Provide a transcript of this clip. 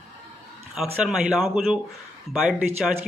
अक्सर महिलाओं को जो वाइट डिस्चार्ज की